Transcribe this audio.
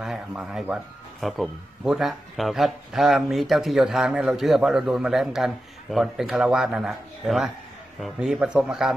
ให้เอามาให้วัด ครับผม พุทธนะ ครับ ถ้ามีเจ้าที่เจ้าทางเนี่ยเราเชื่อเพราะเราโดนมาแล้วเหมือนกัน ครับ ก่อนเป็นฆราวาสนั่นนะเห็นไหม ครับ มีประสบการณ์